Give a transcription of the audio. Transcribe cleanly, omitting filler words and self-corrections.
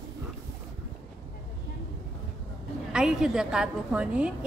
اگه که دقت بکنین.